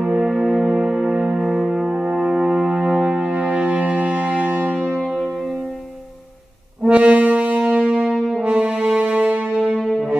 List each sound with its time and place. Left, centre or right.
0.0 s music: centre
0.3 s music: centre; by 1.4 s right
1.4 s music: centre; by 4.6 s right
5.0 s music: centre
6.8 s brass instrument: right
8.7 s music: right
9.8 s music: centre